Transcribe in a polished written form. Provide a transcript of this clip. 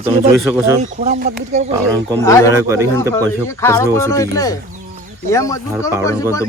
તમે જોઈ શકો છો, પાવડાનું કામ બહુ દાડે કરી છે ને તે પરસેવો પરસેવો છૂટી ગયો છે. હારું, પાવડાનું કામ તો.